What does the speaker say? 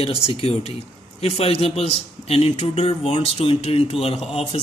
Of security. If, for example, an intruder wants to enter into our office.